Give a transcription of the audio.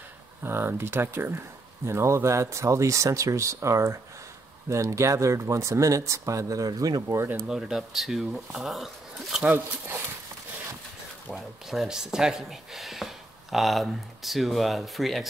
detector. And all of that, all these sensors are then gathered once a minute by the Arduino board and loaded up to cloud. Wild plant is attacking me. To the FreeX